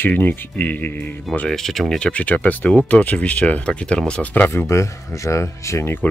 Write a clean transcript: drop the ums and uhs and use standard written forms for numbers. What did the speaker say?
Silnik i może jeszcze ciągniecie przyczepę z tyłu, to oczywiście taki termostat sprawiłby, że silnik.